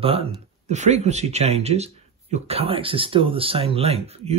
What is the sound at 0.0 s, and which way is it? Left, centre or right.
Speech, centre.